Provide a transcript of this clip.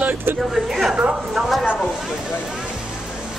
Bienvenue à bord du Norman Arrow.